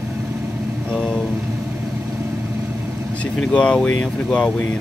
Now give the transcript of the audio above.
She finna go all the way in. I'm finna go all the way in.